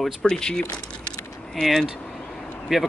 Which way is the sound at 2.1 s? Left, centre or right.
Centre.